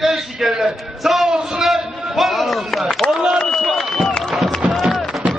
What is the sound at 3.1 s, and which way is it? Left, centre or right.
Speech, centre.